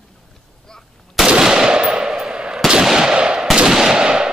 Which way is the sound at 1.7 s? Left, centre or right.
Right.